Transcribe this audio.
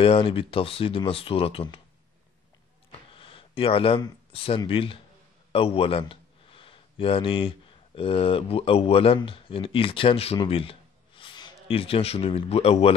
Beyani bit tafsili mesturatun. İ'lem, sen bil, evvelen. Yani bu evvelen, yani ilken şunu bil. İlken şunu bil. Bu evvelen.